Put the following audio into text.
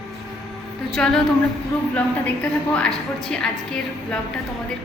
তো চলো তোমরা পুরো ব্লগটা দেখতে থাকো। আশা করছি আজকের ব্লগটা তোমাদের।